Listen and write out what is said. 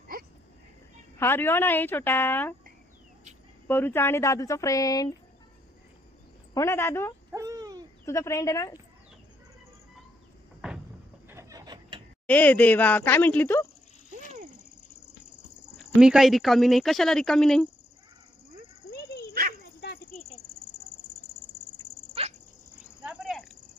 हा रिओन आहे छोटा, परूचा आणि दादूचा फ्रेंड. हो ना दादू, तुझा फ्रेंड आहे ना? ए देवा, काय म्हंटली तू? मी काही रिकामी नाही. कशाला रिकामी नाही?